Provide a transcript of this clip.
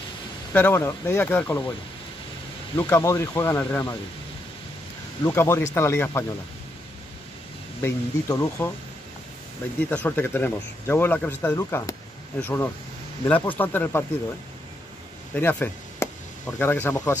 Pero bueno, me voy a quedar con lo bueno. Luka Modric juega en el Real Madrid. Luka Modric está en la Liga Española. Bendito lujo, bendita suerte que tenemos. Ya hubo la camiseta de Luka en su honor. Me la he puesto antes del partido, ¿eh? Tenía fe, porque ahora que sabemos que va a